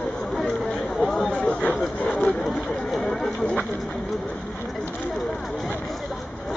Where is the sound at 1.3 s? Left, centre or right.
Left.